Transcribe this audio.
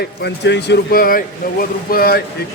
85 रुपये, 90 रुपये.